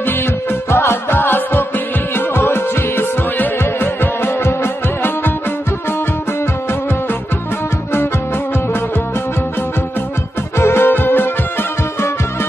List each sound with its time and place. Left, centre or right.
0.0 s music: left
10.6 s music: left
10.9 s music: left